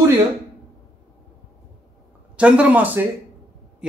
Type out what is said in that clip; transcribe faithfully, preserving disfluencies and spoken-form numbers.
सूर्य चंद्रमा से।